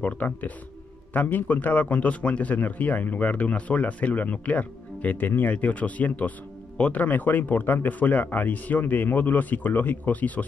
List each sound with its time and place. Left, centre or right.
0.0 s a man's voice: left